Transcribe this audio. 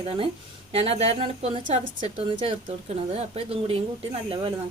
ഞാൻ അതാരണമാണ് ഇപ്പോൾ ഒന്ന് ചതച്ചിട്ടൊന്ന് ചേർത്ത് കൊടുക്കുന്നത്. അപ്പോൾ ഇതും കൂടിയും കൂട്ടി നല്ലപോലെ.